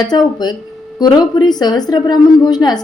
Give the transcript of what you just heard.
याचा उपयोग कुरवपुरी सहस्र ब्राह्मण भोजनास.